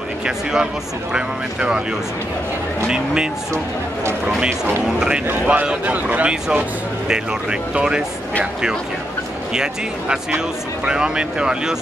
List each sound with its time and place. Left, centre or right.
0.2 s speech: centre
5.3 s speech: right
7.7 s speech: centre
9.5 s speech: centre